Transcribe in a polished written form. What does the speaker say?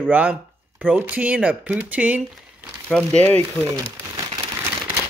Wrong protein or poutine from Dairy Queen.